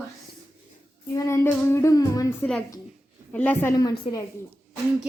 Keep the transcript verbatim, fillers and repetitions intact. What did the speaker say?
ഇവൻ എന്റെ വീടും മനസ്സിലാക്കി, എല്ലാ സ്ഥലവും മനസ്സിലാക്കി. എനിക്ക്.